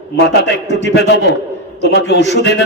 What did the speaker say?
মাথাটা একটু টিপে দেবো, তোমাকে ওষুধ এনে।